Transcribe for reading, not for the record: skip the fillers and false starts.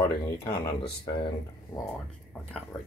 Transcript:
You can't understand. Well, I can't read.